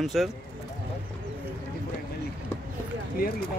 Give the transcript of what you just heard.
Sir.